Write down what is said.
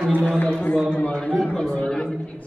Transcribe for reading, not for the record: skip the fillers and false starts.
We'd now like to welcome our newcomer.